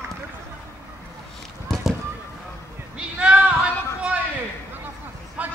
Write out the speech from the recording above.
Mihnea, hai mă, coaie!